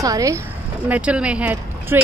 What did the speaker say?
सारे मेटल में है। ट्रे।